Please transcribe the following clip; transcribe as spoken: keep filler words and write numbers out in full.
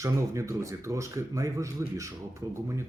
Шановні друзі, трошки найважливішого про гуманітарну.